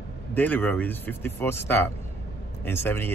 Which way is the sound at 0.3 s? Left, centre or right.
Centre.